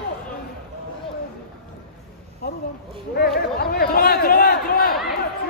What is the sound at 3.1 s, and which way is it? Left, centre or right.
Crowd, left.